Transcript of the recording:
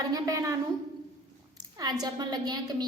ساریاں بھیناں نوں۔ اج آپاں لگے ہاں قمیض۔